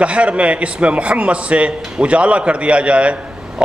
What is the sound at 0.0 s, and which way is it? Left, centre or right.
A man's voice, right.